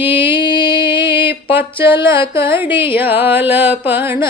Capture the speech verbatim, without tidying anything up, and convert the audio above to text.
ఈ పచ్చల కడియాల పణ.